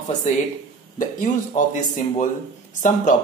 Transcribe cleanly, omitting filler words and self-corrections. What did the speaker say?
Of a set, the use of this symbol, some